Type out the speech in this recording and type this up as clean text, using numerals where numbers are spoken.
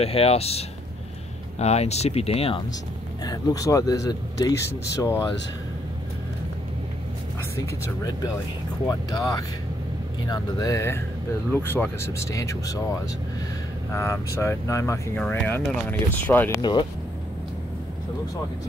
A house in Sippy Downs, and it looks like there's a decent size, I think it's a redbelly, quite dark in under there, but it looks like a substantial size. So no mucking around, and I'm going to get straight into it. So it looks like it's